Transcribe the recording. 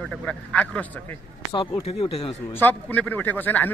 एउटा कुरा आक्रोश छ कि सब उठ्यो कि उठेको छैन? सब कुनै पनि उठेको छैन। हामी।